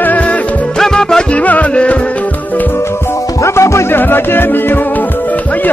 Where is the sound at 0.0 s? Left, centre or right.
Left.